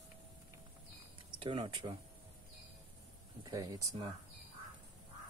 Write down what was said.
Still not sure. Okay, it's more.